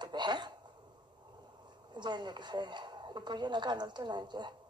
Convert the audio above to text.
Bahee. Ija inni dhufee lubbuyyee nagaan olte naan jee.